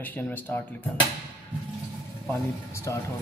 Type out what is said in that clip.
Russian में start लिखा है, पानी स्टार्ट हो।